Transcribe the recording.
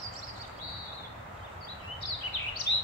(no speech)